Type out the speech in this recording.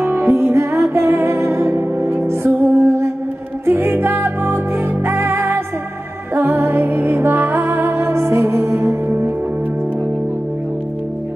Minä teen sulle tikapuut, pääse taivaaseen.